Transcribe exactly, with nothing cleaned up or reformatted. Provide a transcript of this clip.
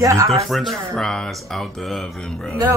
Get the French fries out the oven, bro. No.